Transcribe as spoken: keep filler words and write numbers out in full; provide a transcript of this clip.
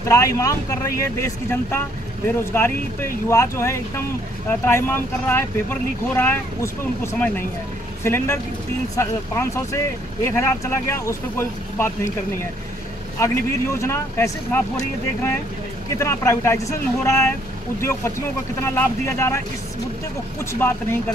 त्राहिमाम कर रही है देश की जनता, बेरोजगारी पे युवा जो है एकदम त्राहिमाम कर रहा है, पेपर लीक हो रहा है, उस पर उनको समय नहीं है। सिलेंडर की तीन पाँच सौ से एक हज़ार चला गया, उस पर कोई बात नहीं करनी है। अग्निवीर योजना कैसे फ्लॉप हो रही है देख रहे हैं, कितना प्राइवेटाइजेशन हो रहा है, उद्योगपतियों को कितना लाभ दिया जा रहा है, इस मुद्दे को कुछ बात नहीं कर।